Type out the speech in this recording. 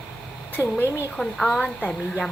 ถึงไม่มีคนอ้อนแต่มียำ